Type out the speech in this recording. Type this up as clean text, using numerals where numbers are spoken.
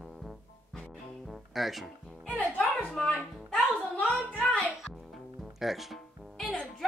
Action. In a drummer's mind, that was a long time. Action. In a